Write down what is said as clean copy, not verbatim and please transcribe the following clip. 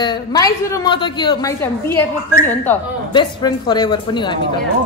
माइजू र म त के हो, माइजू हामी बिएफएफ पनि हो नि त, best friend for ever पनि हो हामी त।